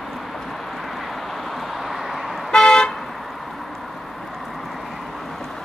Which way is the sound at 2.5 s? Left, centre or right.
Centre.